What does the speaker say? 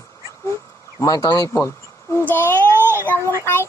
Kumain kang ipon. Hindi, kamang kahit.